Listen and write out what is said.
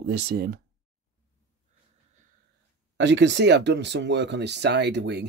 This in. As you can see, I've done some work on this side wing.